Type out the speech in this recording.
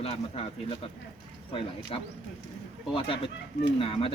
ราชมาท่าอุเทนแล้วก็ ค่อยไหลกลับ เพราะว่าถ้าไปมุ่งหน้ามา